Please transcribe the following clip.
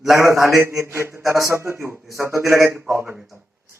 लग्न झाले नेमके तर त्यांना संतती होते, संततीला काहीतरी प्रॉब्लेम येतात.